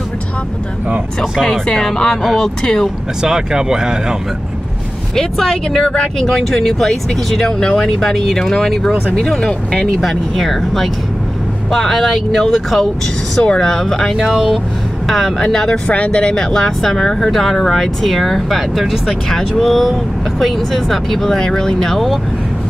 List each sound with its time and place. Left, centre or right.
2.2 s speech: centre
3.2 s speech: centre
5.1 s speech: centre
6.3 s speech: centre
10.0 s speech: centre
13.4 s speech: centre
14.1 s speech: centre
15.0 s speech: centre
15.3 s speech: centre
15.9 s speech: left
16.5 s speech: centre
19.2 s speech: centre